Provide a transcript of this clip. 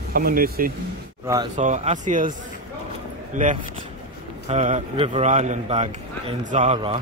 Come on, Lucy. Right, so Asiya's left her River Island bag in Zara.